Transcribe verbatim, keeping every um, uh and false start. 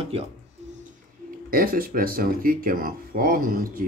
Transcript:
Aqui, ó. Essa expressão aqui, que é uma fórmula que